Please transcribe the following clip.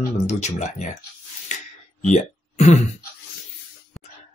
Tentu jumlahnya. Iya.